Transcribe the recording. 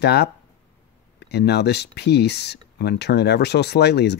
Stop. And now this piece, I'm going to turn it ever so slightly, is